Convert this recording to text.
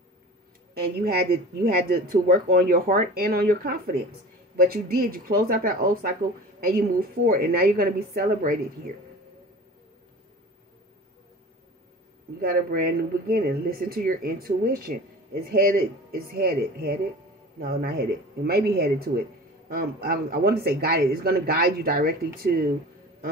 And you had to work on your heart and on your confidence. But you did. You closed out that old cycle and you moved forward. And now you're going to be celebrated here. You got a brand new beginning. Listen to your intuition. It's headed. It's headed. Headed? No, not headed. It may be headed to it. I wanted to say guided. It's going to guide you directly to